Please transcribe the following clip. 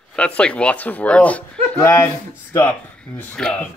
That's like lots of words. Oh, glad stop slug.